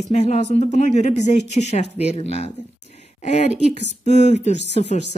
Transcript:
Etmək lazımdır. Buna görə bizə iki şərt verilməlidir. Əgər x böyükdür 0-sa,